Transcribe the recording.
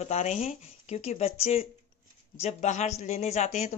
बता रहे हैं, क्योंकि बच्चे जब बाहर लेने जाते हैं तो।